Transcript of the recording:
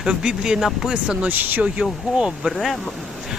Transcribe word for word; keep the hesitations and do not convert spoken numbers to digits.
В Біблії написано, що його врем.